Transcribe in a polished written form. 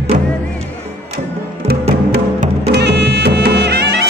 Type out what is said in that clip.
(no speech)